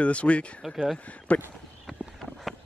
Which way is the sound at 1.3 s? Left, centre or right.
Left.